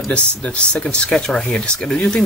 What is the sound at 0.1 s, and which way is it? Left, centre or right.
Speech, left.